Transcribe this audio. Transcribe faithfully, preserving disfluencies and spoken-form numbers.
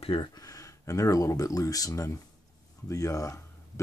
Here, and they're a little bit loose, and then the uh,